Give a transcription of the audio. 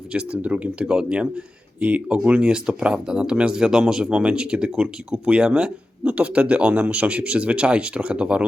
22 tygodniem i ogólnie jest to prawda. Natomiast wiadomo, że w momencie, kiedy kurki kupujemy, no to wtedy one muszą się przyzwyczaić trochę do warunków.